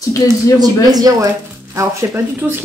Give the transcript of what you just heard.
Petit plaisir, Petit plaisir, ouais. Alors, je sais pas du tout ce